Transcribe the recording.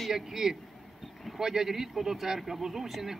Які ходять рідко до церкви або зовсім не